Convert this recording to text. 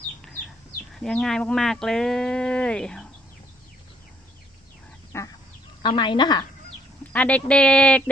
เลี้ยงง่ายมากๆเลย อ่ะ เอาใหม่นะคะ อ่ะเด็กๆ